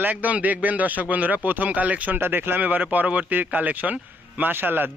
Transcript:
একদম দেখবেন দর্শক বন্ধুরা, প্রথম কালেকশনটা দেখলাম, এবারে পরবর্তী কালেকশন মাশাআল্লাহ।